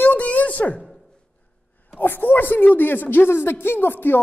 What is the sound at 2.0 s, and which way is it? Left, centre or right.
A woman's voice, left.